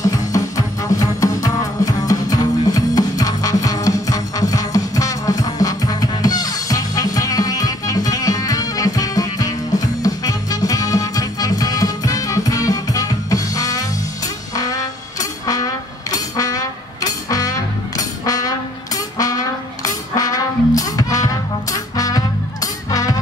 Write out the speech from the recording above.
(no speech)